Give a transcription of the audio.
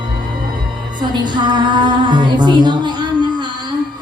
สวัสดีค่ะ FC น้องไลอ้อนนะคะ